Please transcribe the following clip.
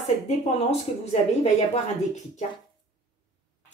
Cette dépendance que vous avez, il va y avoir un déclic. Hein.